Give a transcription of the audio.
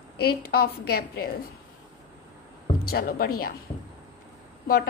8 of Gabriel, चलो बढ़िया। Bottom.